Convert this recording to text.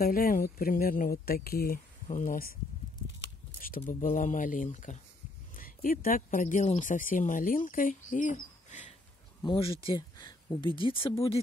Оставляем вот примерно вот такие у нас, чтобы была малинка. И так проделаем со всей малинкой. И можете убедиться будете.